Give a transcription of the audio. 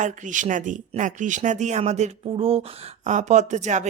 আর কৃষ্ণাদি, না কৃষ্ণাদি আমাদের পুরো পথ যাবে।